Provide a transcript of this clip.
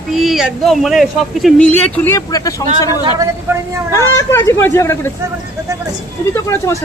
একদম মানে সবকিছু মিলিয়ে চুলিয়ে পুরো একটা সংসারের মতো। হ্যাঁ, করেছি করেছি, ঝগড়া করেছি। তুমি তো করেছো আমার সাথে।